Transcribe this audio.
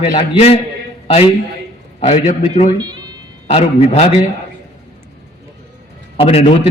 લાગીએ. અહીં આયોજક મિત્રોએ, આરોગ્ય વિભાગે અમને નોંધ.